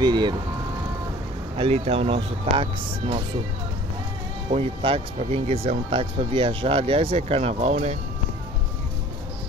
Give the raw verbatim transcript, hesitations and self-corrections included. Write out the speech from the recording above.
Fevereiro. Ali está o nosso táxi, nosso ponto de táxi para quem quiser um táxi para viajar. Aliás, é carnaval, né?